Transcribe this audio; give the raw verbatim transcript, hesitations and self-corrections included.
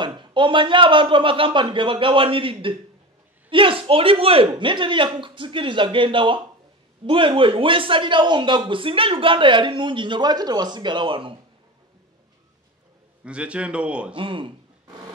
Omanye abantu amakampani ge bagawaniridde. Yes, oli bweru, naye teri yakusikiriza gendawa bweru eyo, weesalirawo nga ggwe. Singa Uganda yali nnungi nnyo, lwaki tewasigala wano? Nze kyendowooza. Mm.